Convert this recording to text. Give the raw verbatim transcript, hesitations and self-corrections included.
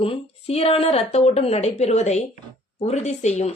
சீரான இரத்த ஓட்டம் நடைபெறுவதை உறுதி செய்யும்.